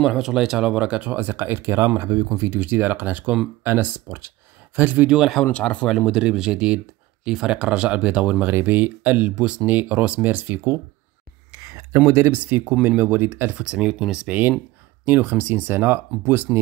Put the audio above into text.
ورحمة الله تعالى وبركاته أصدقائي الكرام، مرحبا بكم في فيديو جديد على قناتكم أنس سبورت. في هذا الفيديو غنحاول نتعرفوا على المدرب الجديد لفريق الرجاء البيضاوي المغربي البوسني روسمير سفيكو. المدرب سفيكو من مواليد 1972، 52 سنة، بوسني.